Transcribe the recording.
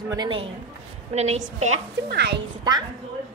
Meu neném. Meu neném esperto demais, tá?